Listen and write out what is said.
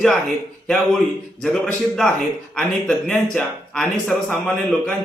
ज्या आहेत ह्या ओळी जगप्रसिद्ध आहेत. अनेक तज्ज्ञांच्या, अनेक सर्वसामान्य लोकांच्या.